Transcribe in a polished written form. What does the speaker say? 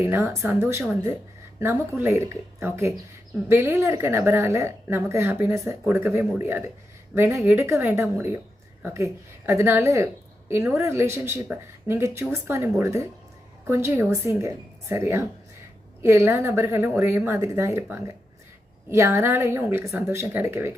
அப்படின்னா சந்தோஷம் வந்து நமக்குள்ளே இருக்குது. ஓகே, வெளியில் இருக்க நபரால் நமக்கு ஹாப்பினஸை கொடுக்கவே முடியாது. வேணால் எடுக்க வேண்டாம் முடியும். ஓகே, அதனால இன்னொரு ரிலேஷன்ஷிப்பை நீங்கள் சூஸ் பண்ணும்பொழுது கொஞ்சம் யோசிங்க, சரியா? எல்லா நபர்களும் ஒரே மாதிரி தான் இருப்பாங்க. யாராலையும் உங்களுக்கு சந்தோஷம் கிடைக்கவே.